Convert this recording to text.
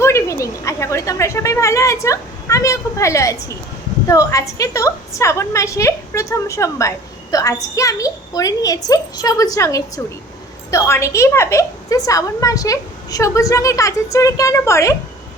Good evening, আশা করি তোমরা সবাই ভালো আছো। আমিও খুব ভালো আছি। তো আজকে তো শ্রাবণ মাসের প্রথম সোমবার, তো আজকে আমি পরে নিয়েছি সবুজ রঙের চুড়ি। তো অনেকেই ভাবে যে শ্রাবণ মাসে সবুজ রঙের কাচের চুড়ি কেন পরে?